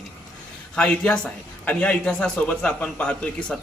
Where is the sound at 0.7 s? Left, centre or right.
Centre.